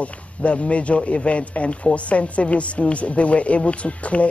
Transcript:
The major event, and for St. Saviour's Schools, they were able to clear.